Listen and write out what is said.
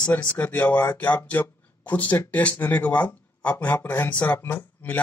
Answer इसका दिया हुआ है कि आप जब खुद से टेस्ट देने के बाद आप यहाँ पर आंसर अपना मिला।